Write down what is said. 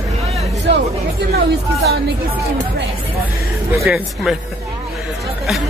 So, ge ke nwa whisky sa ne ke se impressed. Okay, man.